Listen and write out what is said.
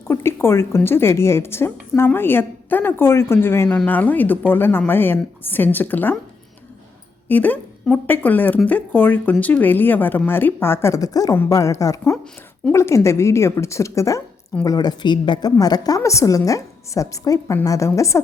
குட்டி கோழி குஞ்சு ரெடி ஆயிடுச்சு. நம்ம எத்தனை கோழி குஞ்சு வேணும்னாலும் இது போல் நம்ம செஞ்சுக்கலாம். இது முட்டைக்குள்ளே இருந்து கோழி குஞ்சு வெளியே வர மாதிரி பார்க்குறதுக்கு ரொம்ப அழகாக இருக்கும். உங்களுக்கு இந்த வீடியோ பிடிச்சிருக்குதா? உங்களோட ஃபீட்பேக்கை மறக்காமல் சொல்லுங்கள். சப்ஸ்கிரைப் பண்ணாதவங்க.